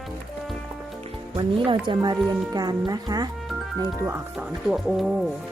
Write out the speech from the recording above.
วันนี้เราจะมาเรียนกันนะคะ ในตัวอักษรตัว O